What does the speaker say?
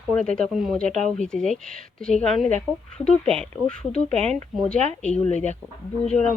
করে দেয় তখন মোজাটাও ভিজে যায়। তো সেই কারণে দেখো শুধু প্যান্ট, ও শুধু প্যান্ট মোজা এইগুলোই দেখো, দুজোড়া।